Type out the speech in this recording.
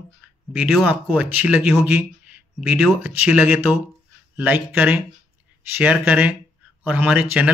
Video आपको अच्छी लगी होगी। वीडियो अच्छी लगे तो लाइक करें, शेयर करें और हमारे चैनल।